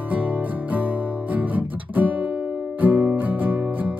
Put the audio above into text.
(no speech)